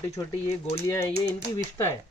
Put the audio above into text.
छोटी छोटी ये गोलियां हैं, ये इनकी विष्ठा है।